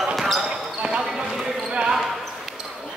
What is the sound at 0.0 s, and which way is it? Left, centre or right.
Basketball bounce, centre.